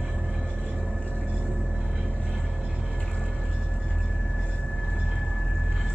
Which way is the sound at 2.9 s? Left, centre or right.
Centre.